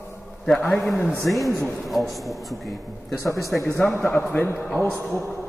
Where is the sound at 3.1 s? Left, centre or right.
Left.